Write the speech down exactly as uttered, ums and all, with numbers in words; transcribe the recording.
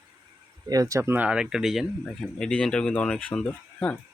এ হচ্ছে আপনার আরেকটা ডিজাইন, দেখেন এই ডিজাইনটাও কিন্তু অনেক সুন্দর। হ্যাঁ।